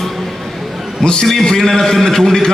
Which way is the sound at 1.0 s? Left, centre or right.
Left.